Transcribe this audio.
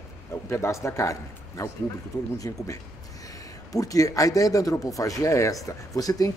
Um pedaço da carne, né? O público, todo mundo tinha que comer. Porque a ideia da antropofagia é esta: você tem